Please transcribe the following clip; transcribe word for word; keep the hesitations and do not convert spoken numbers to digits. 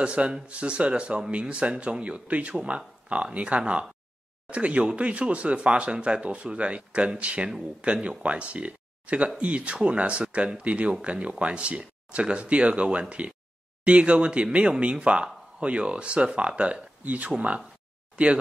声施设的时候，名声中有对处吗？啊，你看哈，这个有对处是发生在多数在跟前五根有关系，这个异处呢是跟第六根有关系，这个是第二个问题。第一个问题，没有名法或有色法的益处吗？第二个。